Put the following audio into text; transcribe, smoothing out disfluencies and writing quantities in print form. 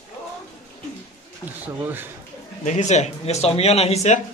দেখিছে, এই চমিয়ন আহিছে।